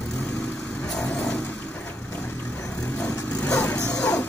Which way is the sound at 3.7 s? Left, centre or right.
Left.